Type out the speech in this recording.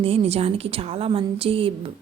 నిజానికి చాలా మంచి.